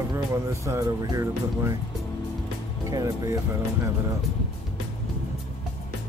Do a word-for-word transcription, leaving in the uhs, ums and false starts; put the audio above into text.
Room on this side over here to put my canopy if I don't have it up.